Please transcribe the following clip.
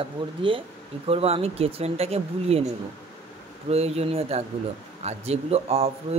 কাপড় দিয়ে কী করবো, আমি স্কেচ পেনটাকে বুলিয়ে নেব প্রয়োজনীয় দাগগুলো, আর যেগুলো অপ্রয়োজনীয়।